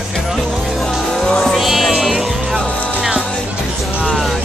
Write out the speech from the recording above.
Sí. No.